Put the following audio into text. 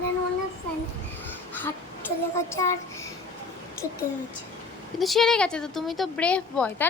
ওনার friend হাত চলে গেছে আর কেটে গেছে। কিন্তু সেরে গেছে তো, তুমি তো ব্রেভ বয়, তাই?